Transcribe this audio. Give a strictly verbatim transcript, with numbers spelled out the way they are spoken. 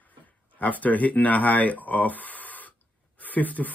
After hitting a high of fifty-four.